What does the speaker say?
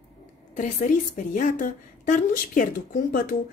Tresări speriată, dar nu-și pierdu cumpătul.